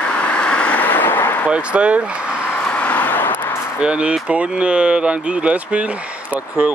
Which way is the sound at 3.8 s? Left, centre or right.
Right.